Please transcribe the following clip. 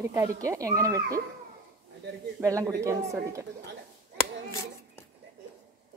ഒരു കരിക്ക് എങ്ങനെ വെട്ടി വെള്ളം കുടിക്കാൻ ശ്രദ്ധിക്കാം.